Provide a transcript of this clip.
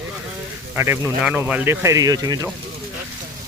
આ ટાઈપનું નાનો માલ દેખાઈ રહ્યો છે મિત્રો.